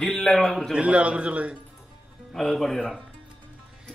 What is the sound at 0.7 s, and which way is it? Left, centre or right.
Speech, right.